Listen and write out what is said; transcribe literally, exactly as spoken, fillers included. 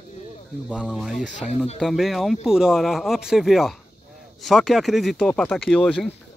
E o balão aí saindo também a um por hora. Ó, pra você ver, ó. Só quem acreditou pra estar aqui hoje, hein?